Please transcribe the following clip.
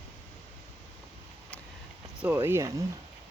So, ayan.